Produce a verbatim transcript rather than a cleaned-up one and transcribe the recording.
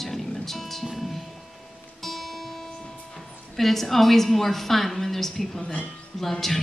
Joni Mitchell tune. But it's always more fun when there's people that love Joni.